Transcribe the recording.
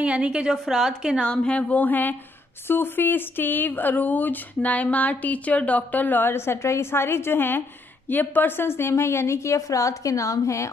यानी कि जो अफराद के नाम हैं वो हैं Sufi, Steve, Arooj, Naima, teacher, doctor, lawyer etcetera. ये सारी जो हैं ये पर्सन्स नेम है, यानी कि अफराद के नाम हैं।